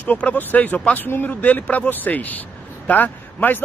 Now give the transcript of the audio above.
Para vocês, eu passo o número dele para vocês, tá? Mas